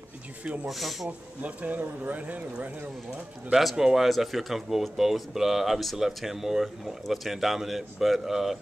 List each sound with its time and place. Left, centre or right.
0.4 s speech: right
0.7 s speech: centre
1.4 s speech: right
3.5 s speech: centre